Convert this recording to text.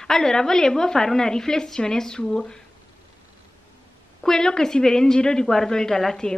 Allora, volevo fare una riflessione su quello che si vede in giro riguardo il Galateo.